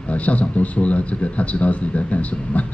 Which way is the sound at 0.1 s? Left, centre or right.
Left.